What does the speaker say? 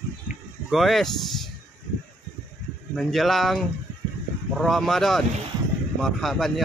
Goes menjelang Ramadan. Marhaban ya.